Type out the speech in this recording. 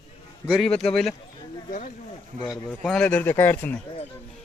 गरीब आहेत का बैल? बरं बरं, कोणाला धरते, काय अडचण नाही.